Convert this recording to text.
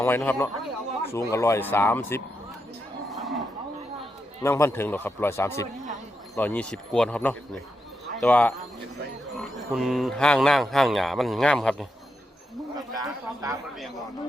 ไว้นะครับเนาะ สูงกับ130ยังพันถึงหรอกครับ130 120กว่านะครับเนาะนี่แต่ว่า คุณห้างนางห้างหยามันงามครับนี่ ตามมันเรียง